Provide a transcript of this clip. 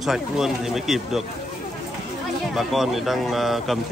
Sạch luôn thì mới kịp được. Bà con thì đang cầm.